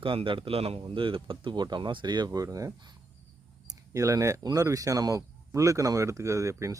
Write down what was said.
அந்த இடத்துல நம்ம வந்து இதை பத்து போட்டோம்னா சரியாக போயிடுங்க. இதில் இன்னொரு விஷயம் நம்ம புல்லுக்கு நம்ம எடுத்துக்கிறது எப்படின்னு.